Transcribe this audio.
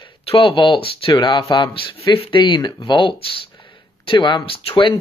12 volts, 2.5 amps, 15 volts, 2 amps, 20